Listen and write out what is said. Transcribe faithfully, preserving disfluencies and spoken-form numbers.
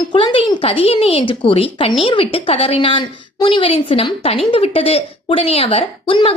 குழந்தையின் கதி என்ன என்று கூறி கண்ணீர் விட்டு கதறினான். முனிவரின் சினம் தணிந்து விட்டது. உடனே அவர், உன் மகன்